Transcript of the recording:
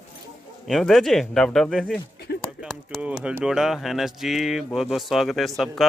ये दे जी, dub dub they ji. Welcome to Hildoda NSG, बहुत बहुत स्वागत है सबका।